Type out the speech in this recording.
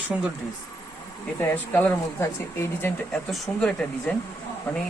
সুন্দর ড্রেস। এটা অ্যাশ কালারের মধ্যে থাকছে। এই ডিজাইনটা এত সুন্দর একটা ডিজাইন, মানে।